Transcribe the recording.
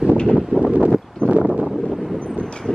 (no speech)